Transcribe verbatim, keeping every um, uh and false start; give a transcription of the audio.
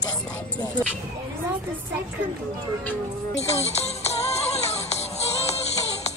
There's the second one. Go.